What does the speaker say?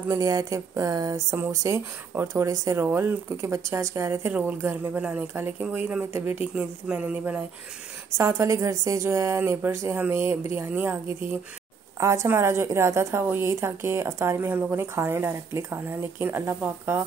में ले आए थे समोसे और थोड़े से रोल, क्योंकि बच्चे आज कह रहे थे रोल घर में बनाने का, लेकिन वही ना मेरी तबीयत ठीक नहीं थी तो मैंने नहीं बनाए। साथ वाले घर से जो है नेबर से हमें बिरयानी आ गई थी। आज हमारा जो इरादा था वो यही था कि अफ्तारी में हम लोगों ने खाना डायरेक्टली खाना है, लेकिन अल्लाह पाक का।